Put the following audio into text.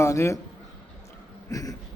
Yani.